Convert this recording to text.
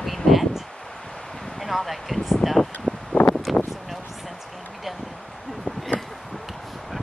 We met and all that good stuff. So no sense being redundant.